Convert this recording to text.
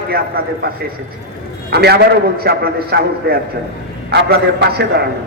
আপনাদের পাশে এসেছি। আমি আবারও বলছি, আপনাদের সাহস দেওয়ার জন্য, আপনাদের পাশে দাঁড়ানো।